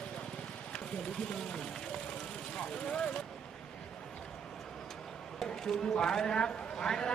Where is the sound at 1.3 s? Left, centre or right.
Centre.